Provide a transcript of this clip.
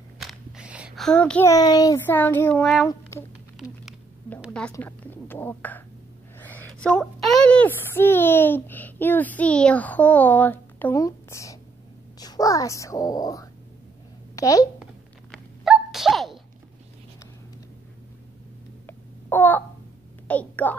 Okay, sound you out. No, that's not gonna work. So any scene you see her, don't trust her. Okay? Okay. Oh my God.